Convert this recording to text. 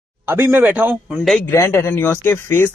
अभी मैं बैठा हूँ Hyundai Grand i10 Nios के फेस।